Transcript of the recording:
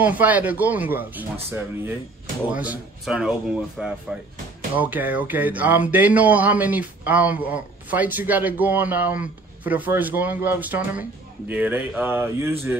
Gonna fight at the Golden Gloves? 178. Open. Turn it open with 5 fights. Okay. They know how many fights you got to go on for the first Golden Gloves tournament? Yeah, they usually.